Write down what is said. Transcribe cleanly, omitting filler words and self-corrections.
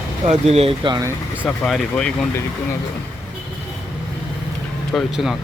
അതിലേക്കാണ് സഫാരി പോയിക്കൊണ്ടിരിക്കുന്നത്. ചോദിച്ചു നോക്കാം.